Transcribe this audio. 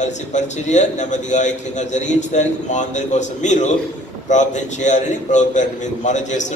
కలిసి పరిచర్య నెమ్మదిగా ఐక్యంగా జరిగించడానికి మా అందరి కోసం మీరు ప్రార్థన చేయాలని ప్రభు పేరిట మీకు మనవి చేస్తున్నాం.